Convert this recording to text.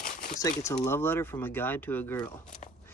Looks like it's a love letter from a guy to a girl.